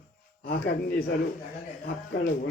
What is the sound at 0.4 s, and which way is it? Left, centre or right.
Speech, left.